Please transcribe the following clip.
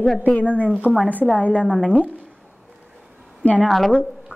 cut ചെയ്യുന്നത് നിങ്ങൾക്ക് മനസ്സിലായില്ല എന്നുണ്ടെങ്കിൽ ഞാൻ അളവ്